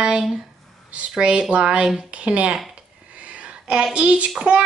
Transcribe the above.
Straight line, connect. At each corner,